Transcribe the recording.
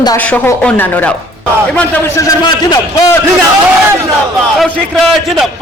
দাস সহ অন্যান্যরাও। হিমন্ত বিশ্ব শর্মা জিন্দাবাদ, কৌশিক রায় জিন্দাবাদ।